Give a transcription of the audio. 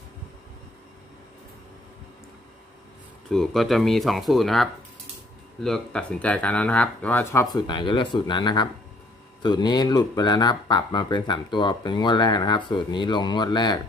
สูตรก็จะมี2สูตรนะครับ เลือกตัดสินใจกันแล้วนะครับ ว่าชอบสูตรไหนก็เลือกสูตรนั้นนะครับ สูตรนี้หลุดไปแล้วนะครับ ปรับมาเป็น3ตัวเป็นงวดแรกนะครับ สูตรนี้ลงงวดแรก